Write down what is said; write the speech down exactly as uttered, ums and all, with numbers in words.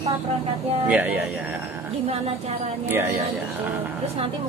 Apa perangkatnya? Iya, iya, iya. Gimana caranya? Iya, iya, iya. Gitu. Terus nanti.